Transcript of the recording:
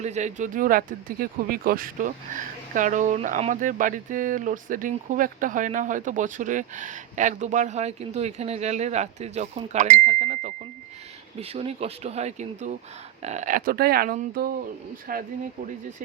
যায়। যদিও রাতের দিকে খুবই কষ্ট, কারণ আমাদের বাড়িতে লোডশেডিং খুব একটা হয় না, হয়তো বছরে এক দুবার হয়, কিন্তু এখানে গেলে রাতে যখন কারেন্ট থাকে না তখন ভীষণই কষ্ট হয়। কিন্তু এতটাই আনন্দ সারাদিনে করি যে।